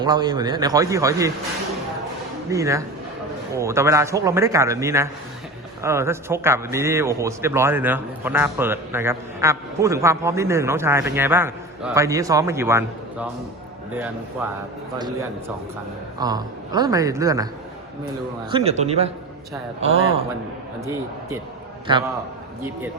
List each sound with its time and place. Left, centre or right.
0.0 s a man's voice: centre
2.5 s a man's voice: centre
14.9 s a man's voice: centre
18.5 s a man's voice: centre
21.8 s a man's voice: centre